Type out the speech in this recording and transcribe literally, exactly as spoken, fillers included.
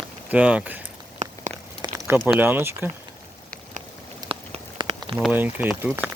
Так, така поляночка. Маленька і тут.